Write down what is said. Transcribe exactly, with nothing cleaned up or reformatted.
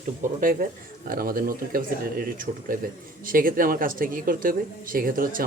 একটু বড় টাইপের, আর আমাদের নতুন ক্যাপাসিটার একটু ছোটো টাইপের। সেক্ষেত্রে আমার কাজটা কী করতে হবে? সেক্ষেত্রে হচ্ছে।